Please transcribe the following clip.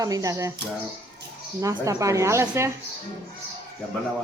મીંડા છે, નાસ્તા પાણી હાલે છે. બનાવવા.